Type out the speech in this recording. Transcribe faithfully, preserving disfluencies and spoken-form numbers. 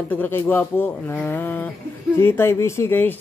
Tugra kay gwapo na si Tay busy, guys.